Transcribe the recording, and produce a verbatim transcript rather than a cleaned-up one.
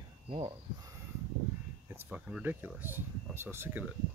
long. It's fucking ridiculous. I'm so sick of it.